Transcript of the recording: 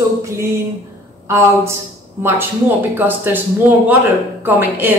Clean out much more because there's more water coming in.